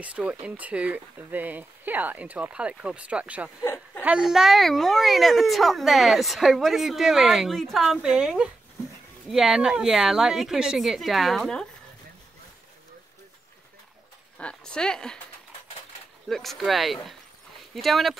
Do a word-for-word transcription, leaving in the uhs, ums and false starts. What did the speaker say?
Straw into the here, into our pallet cob structure. Hello, Maureen at the top there. So what are you doing? Lightly tamping. Yeah, no, yeah, lightly pushing it, it down. Enough. That's it. Looks great. You don't want to